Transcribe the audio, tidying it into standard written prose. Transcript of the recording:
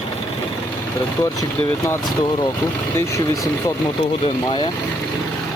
Тракторчик 19-го року, 1800 мотогодин має.